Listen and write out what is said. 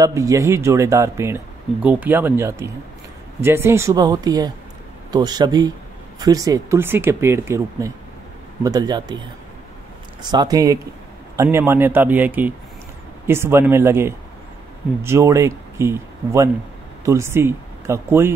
तब यही जोड़ेदार पेड़ गोपियां बन जाती हैं। जैसे ही सुबह होती है तो सभी फिर से तुलसी के पेड़ के रूप में बदल जाती है। साथ ही एक अन्य मान्यता भी है कि इस वन में लगे जोड़े की वन तुलसी का कोई।